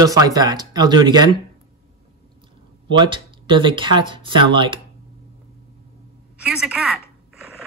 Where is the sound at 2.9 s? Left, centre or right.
Centre.